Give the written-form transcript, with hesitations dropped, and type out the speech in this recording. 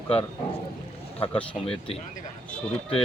সরকার থাকার সময়তেই শুরুতে।